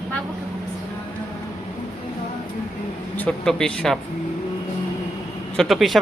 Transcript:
ছোট্ট পীর সাহেব, ছোট্ট পীর সাহেব।